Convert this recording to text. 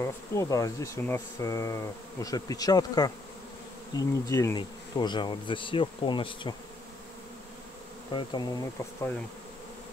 Расплода, а здесь у нас уже печатка и недельный тоже вот засев полностью. Поэтому мы поставим.